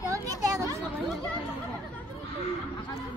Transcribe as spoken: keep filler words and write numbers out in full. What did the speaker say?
여기 내가 좋아했는데.